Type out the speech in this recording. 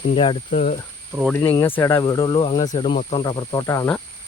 ഇതിന്റെ അടുത്ത് റോഡിന് ഇങ്ങ സൈഡാണ് വീടുള്ളൂ, അങ്ങ് സൈഡ് മൊത്തം റബ്ബർ തോട്ടമാണ്.